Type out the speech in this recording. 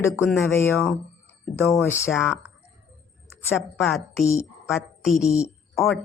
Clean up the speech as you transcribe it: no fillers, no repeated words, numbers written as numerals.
എടുക്കുന്നവയോ? ദോശ, ചപ്പാത്തി, പത്തിരി, ഓട്ട.